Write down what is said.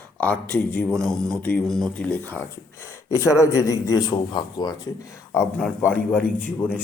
আর্থিক জীবনে উন্নতি উন্নতি লেখা আছে। এছাড়াও যেদিক দিয়ে সৌভাগ্য আছে, আপনার পারিবারিক জীবনে।